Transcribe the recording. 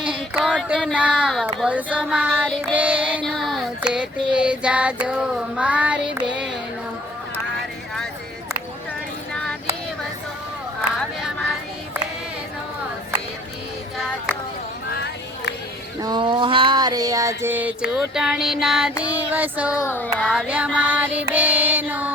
ખોટું ના બોલશો મારી બેનો, ચેતી જાજો મારી બેનો. હારે આજે ચૂંટણીના દિવસો આવ્યા મારી બહેનો, ચેતી જાજો મારી નો હારે આજે ચૂંટણીના દિવસો આવ્યા મારી બેનો.